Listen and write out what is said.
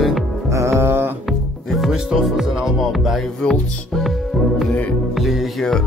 Die vloeistoffen zijn allemaal bijgevuld. Nu liggen.